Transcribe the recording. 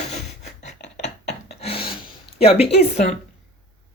Ya bir insan.